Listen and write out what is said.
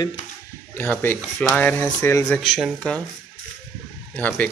यहाँ पे एक फ्लायर है सेल सेक्शन का। यहाँ पे।